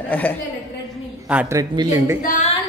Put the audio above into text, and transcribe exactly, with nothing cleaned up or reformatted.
ആ ട്രെഡ്മില്ലുണ്ട്.